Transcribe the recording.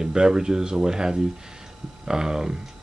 Beverages or what have you.